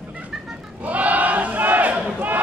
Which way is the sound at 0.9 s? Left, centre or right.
Right.